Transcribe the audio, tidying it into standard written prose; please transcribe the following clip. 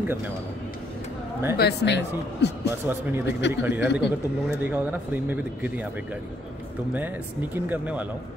करने वाला हूँ मैं। बस नहीं। ऐसी बस में नहीं, देख मेरी खड़ी है। देखो अगर तुम लोगों ने देखा होगा ना, फ्रेम में भी दिख गई थी यहाँ पे एक गाड़ी। तो मैं स्नीक इन करने वाला हूँ।